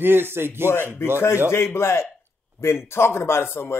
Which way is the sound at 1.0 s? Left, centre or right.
Left.